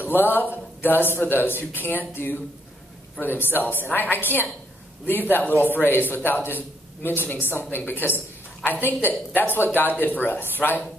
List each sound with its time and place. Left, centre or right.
0.0 s a man's voice: left